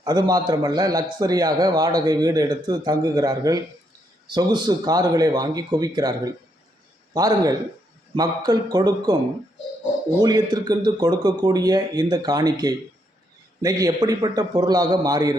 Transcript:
அது மாத்திரமல்ல, லக்ஸரியாக வாடகை வீடு எடுத்து தங்குகிறார்கள். சொகுசு கார்களை வாங்கி குவிக்கிறார்கள். பாருங்கள், மக்கள் கொடுக்கும் ஊழியத்திற்கென்று கொடுக்கக்கூடிய இந்த காணிக்கை இன்னைக்கு எப்படிப்பட்ட பொருளாக மாறி.